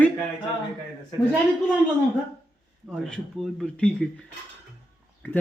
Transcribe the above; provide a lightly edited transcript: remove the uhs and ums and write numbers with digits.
काय चाललंय, काय नाही. म्हणजे आणि तुला आणला नव्हता? आयुष्यपत. बरं, ठीक आहे.